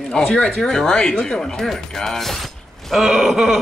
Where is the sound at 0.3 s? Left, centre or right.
Centre.